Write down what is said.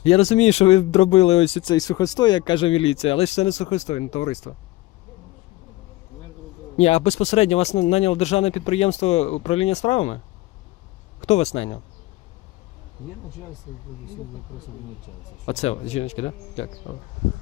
Я розумію, що ви дробили ось цей сухостой, як каже міліція, але ж це не сухостой, не товариство. Ні, а безпосередньо вас наняло державне підприємство управління справами? Хто вас найняв? Є начальство, всі запросив начальство. Оце жіночки, так? Дякую.